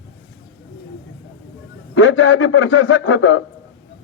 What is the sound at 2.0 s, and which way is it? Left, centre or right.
A man's voice, left.